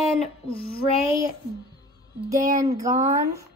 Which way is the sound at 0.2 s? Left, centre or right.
Centre.